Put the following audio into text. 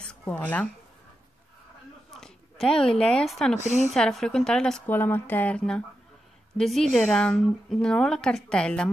Scuola. Teo e Lea stanno per iniziare a frequentare la scuola materna. Desiderano la cartella.